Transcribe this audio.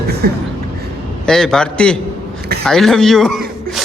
A Bharti, I love you.